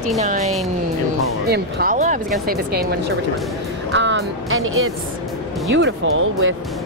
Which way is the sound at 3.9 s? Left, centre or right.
Right.